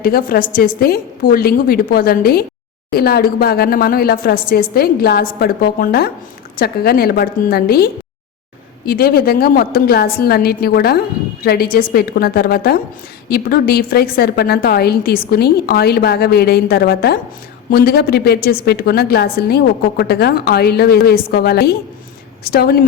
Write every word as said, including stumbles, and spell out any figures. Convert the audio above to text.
గట్టిగా ప్రెస్ చేస్తే ఫోల్డింగ్ విడిపోదండి. ఇలా అడుగు భాగాన్ని మనం ఇలా ప్రెస్ చేస్తే గ్లాస్ పడిపోకుండా చక్కగా నిలబడుతుందండి. ఇదే విధంగా మొత్తం గ్లాసులన్నింటినీ కూడా రెడీ చేసి పెట్టుకున్న తర్వాత ఇప్పుడు డీప్ ఫ్రైకి సరిపడినంత ఆయిల్ని తీసుకుని, ఆయిల్ బాగా వేడైన తర్వాత ముందుగా ప్రిపేర్ చేసి పెట్టుకున్న గ్లాసుల్ని ఒక్కొక్కటిగా ఆయిల్లో వేసుకోవాలి. స్టవ్ని.